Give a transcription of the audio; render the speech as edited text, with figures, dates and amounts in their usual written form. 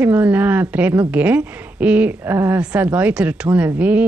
Na predlog G i sad vodite računa vi.